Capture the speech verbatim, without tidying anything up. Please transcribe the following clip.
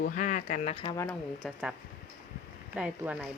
ห้ากันนะคะ ว่าน้องอุ๋งจะจับ ได้ตัวไหน